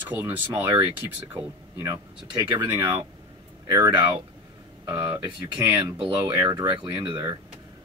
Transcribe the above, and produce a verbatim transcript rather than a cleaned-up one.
Cold in a small area keeps it cold, you know? So take everything out, air it out. Uh, if you can, blow air directly into there.